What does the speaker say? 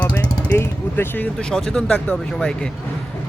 হবে। এই উদ্দেশ্যে কিন্তু সচেতন থাকতে হবে সবাইকে।